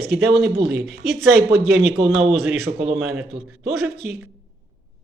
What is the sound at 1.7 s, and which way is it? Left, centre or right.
Speech, right.